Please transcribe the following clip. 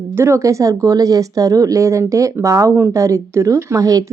ఇద్దరు ఒకేసారి గోల చేస్తారు, లేదంటే బాగుంటారు ఇద్దరు. మా.